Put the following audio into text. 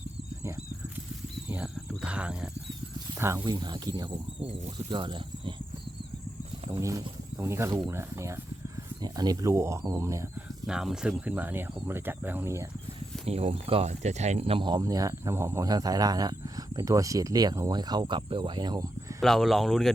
เนี่ยดูทางเนี่ย ทางวิ่งหากินครับผมโอ้โหสุดยอดเลยนี่ ตรงนี้ก็รูนะเนี่ย อันนี้รูออกครับผมเนี่ยน้ำมันซึมขึ้นมาเนี่ยผมเลยจัดไว้ตรงนี้อะ นี่ผมก็จะใช้น้ำหอมเนี่ยฮะน้ำหอมของช่างสายล่านะเป็นตัวฉีดเรียกหนูให้เข้ากลับไปไว้นะผมเราลองลุ้นกัน